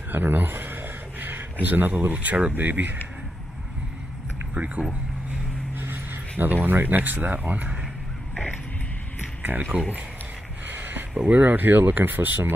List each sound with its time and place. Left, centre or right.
0.1 s speech: right
4.8 s speech: right
5.8 s speech: right
9.4 s speech: right
10.7 s a sound: right
11.2 s speech: right